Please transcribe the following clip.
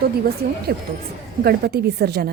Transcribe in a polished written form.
तो दिवस येऊन ठेपतोच, गणपती विसर्जना.